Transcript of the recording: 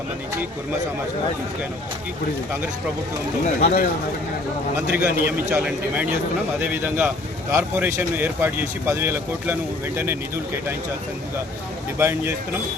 సంబంధించి కుర్మ సామాజిక వర్గానికి ఒకరికి కాంగ్రెస్ ప్రభుత్వంలో మంత్రిగా నియమించాలని డిమాండ్ చేస్తున్నాం. అదేవిధంగా కార్పొరేషన్ ఏర్పాటు చేసి 10,000 కోట్లను వెంటనే నిధులు కేటాయించాల్సిందిగా డిమాండ్ చేస్తున్నాం.